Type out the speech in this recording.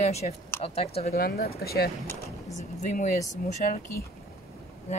Się, o tak to wygląda, tylko się wyjmuje z muszelki.